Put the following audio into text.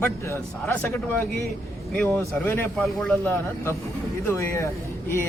But ಸಾರಾಸಗಟವಾಗಿ ನೀವು ಸರ್ವೇನೇ ಪಾಲ್ಗೊಳ್ಳಲ್ಲ ಅನ್ನೋದು ತಪ್ಪು. ಇದು ಈ.